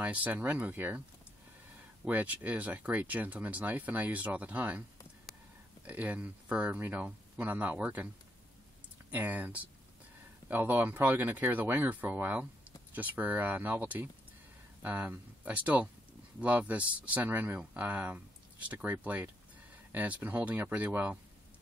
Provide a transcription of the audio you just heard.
My Sanrenmu here, which is a great gentleman's knife, and I use it all the time for, you know, when I'm not working. And although I'm probably going to carry the Wenger for a while, just for novelty, I still love this Sanrenmu. Just a great blade, and it's been holding up really well.